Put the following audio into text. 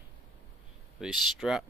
The strap.